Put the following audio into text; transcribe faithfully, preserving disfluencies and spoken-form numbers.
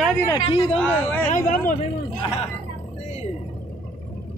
Alguien aquí, ¿dónde? Ahí vamos, ahí vamos. Sí.